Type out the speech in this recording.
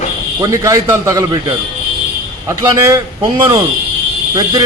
కొన్ని కాగితాలు తగలబెట్టారు. అట్లానే పుంగనూరు పెద్దిరెడ్డి.